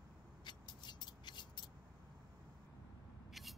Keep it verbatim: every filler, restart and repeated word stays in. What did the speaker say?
(no speech)